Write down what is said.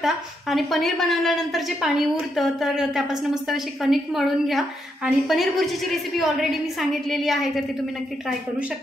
आणि पनीर बनवल्यानंतर जे पाणी उरतं तर त्यापासून मस्त अशी कणिक मळून घ्या. आणि पनीर भुर्जीची रेसिपी ऑलरेडी मी सांगितलेली आहे, तर ती तुम्ही नक्की ट्राय करू शकता.